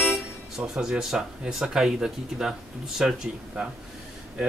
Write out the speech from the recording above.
Só fazer essa caída aqui que dá tudo certinho, tá?